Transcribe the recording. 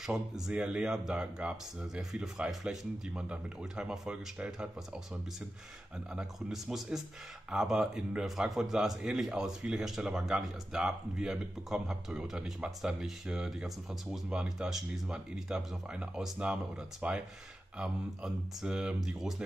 Schon sehr leer. Da gab es sehr viele Freiflächen, die man dann mit Oldtimer vollgestellt hat, was auch so ein bisschen ein Anachronismus ist. Aber in Frankfurt sah es ähnlich aus. Viele Hersteller waren gar nicht erst da, wie ihr mitbekommen habt. Toyota nicht, Mazda nicht, die ganzen Franzosen waren nicht da, Chinesen waren eh nicht da, bis auf eine Ausnahme oder zwei. Und die großen